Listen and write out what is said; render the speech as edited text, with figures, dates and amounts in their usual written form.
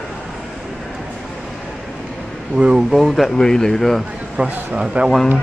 We'll go that way later because that one